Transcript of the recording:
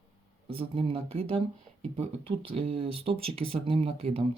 З одним накидом. І тут стовпчики з одним накидом.